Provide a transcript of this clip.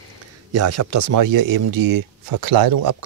Ja, ich habe das mal hier eben die Verkleidung abgemacht.